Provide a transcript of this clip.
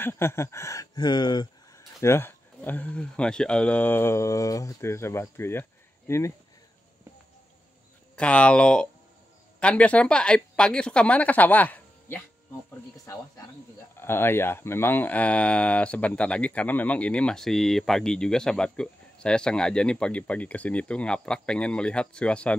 Ya, Masya Allah tuh sahabatku ya. Ini kalau kan biasanya Pak pagi suka mana ke sawah? Ya, mau pergi ke sawah sekarang juga. Ya, memang sebentar lagi karena memang ini masih pagi juga sahabatku. Saya sengaja nih pagi-pagi ke sini tuh ngaprak pengen melihat suasana.